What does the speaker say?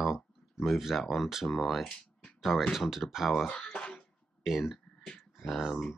I'll move that onto my direct onto the power in.